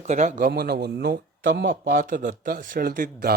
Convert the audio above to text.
ಗಮನವನ್ನು ತಮ್ಮ ಪಾತ್ರದತ್ತ ಸೆಳೆದಿದ್ದಾರೆ.